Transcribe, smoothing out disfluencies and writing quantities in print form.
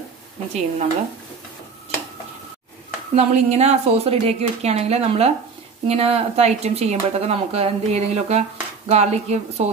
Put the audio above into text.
ചെയ്യുന്നത്. നമ്മളിങ്ങനെ സോസ് റെഡിയാക്കി വെക്കുകയാണെങ്കിൽ നമ്മൾ ഇങ്ങനത്തെ ഐറ്റം ചെയ്യുമ്പോഴത്തേക്ക് നമുക്ക് ഏതെങ്കിലുമൊക്കെ ഗാർലിക് സോസ്.